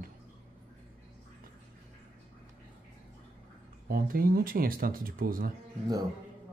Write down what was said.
Ontem não tinha esse tanto de pus, né? Não.